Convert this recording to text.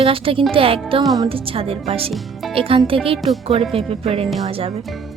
গাছটা কিন্তু একদম আমাদের ছাদের পাশে, এখান থেকেই টুক করে পেঁপে পেড়ে নেওয়া যাবে।